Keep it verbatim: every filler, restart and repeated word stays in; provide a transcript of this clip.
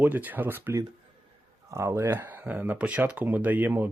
Розплід. Але на початку ми даємо.